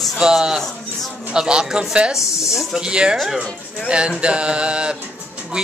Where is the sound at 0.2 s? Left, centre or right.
Centre.